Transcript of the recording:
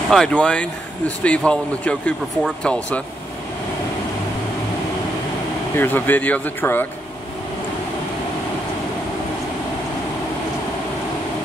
Hi Dwayne, this is Steve Holland with Joe Cooper Ford of Tulsa. Here's a video of the truck.